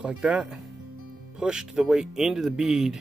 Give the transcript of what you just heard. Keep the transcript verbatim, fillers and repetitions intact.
Like that. Pushed the weight into the bead.